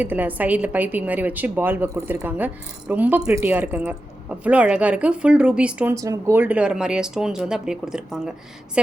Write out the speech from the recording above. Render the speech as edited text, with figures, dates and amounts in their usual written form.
இதில் சைடில் பைப்பிங் மாதிரி வச்சு பால் ஒர்க் கொடுத்துருக்காங்க. ரொம்ப ப்ரிட்டியாக இருக்குங்க. அவ்வளோ அழகாக இருக்குது. Full Ruby stones, நம்ம கோல்டில் வர மாதிரியே ஸ்டோன்ஸ் வந்து அப்படியே கொடுத்துருப்பாங்க.